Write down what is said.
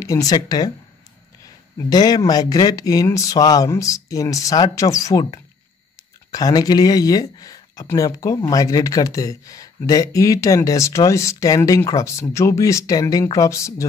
Insect है। They migrate in swarms in search of food. खाने के लिए ये अपने आप को माइग्रेट करते हैं। They eat and destroy standing crops. जो भी स्टैंडिंग क्रॉप्स, जो।